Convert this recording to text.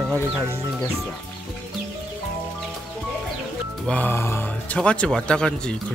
병아리 다시 생겼어. 와, 처갓집 왔다 간 지.